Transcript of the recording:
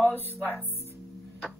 Schlecht.